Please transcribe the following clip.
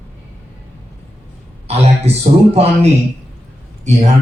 అలాంటి స్వరూపాన్ని ఈనాడు.